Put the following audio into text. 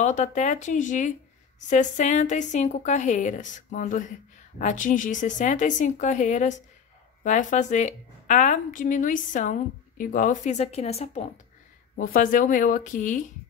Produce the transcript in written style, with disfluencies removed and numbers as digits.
Volta até atingir 65 carreiras. Quando atingir 65 carreiras, vai fazer a diminuição, igual eu fiz aqui nessa ponta. Vou fazer o meu aqui.